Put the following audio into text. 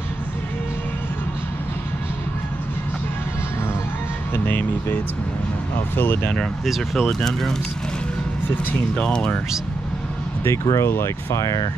The name evades me right now. Oh, philodendron. These are philodendrons. $15. They grow like fire.